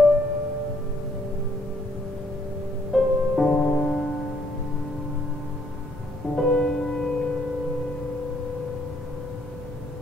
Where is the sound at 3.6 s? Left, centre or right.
Left.